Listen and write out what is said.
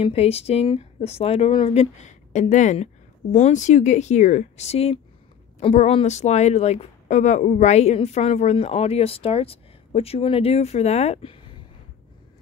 And pasting the slide over and over again. And then once you get here, see, we're on the slide like about right in front of where the audio starts. What you want to do for that